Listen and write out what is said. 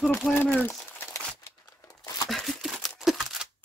Little planners.